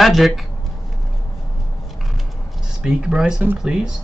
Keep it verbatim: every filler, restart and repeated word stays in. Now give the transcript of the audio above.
Magic. Speak, Bryson, please.